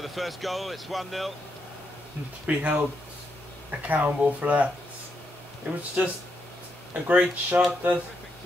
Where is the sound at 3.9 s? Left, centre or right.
Right.